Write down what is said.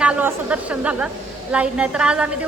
आलो असं दर्शन झालं, लाईन नाही तर आज आम्ही.